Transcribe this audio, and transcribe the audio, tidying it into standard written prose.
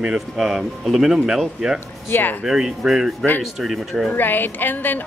Made of aluminum metal, yeah. Yeah. So very, very, very sturdy material. Right, and then